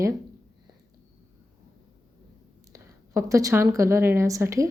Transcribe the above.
फक्त छान कलर येण्यासाठी.